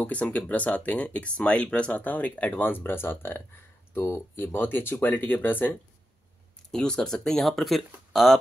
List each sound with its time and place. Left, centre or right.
0.0 s speech: centre
6.7 s speech: centre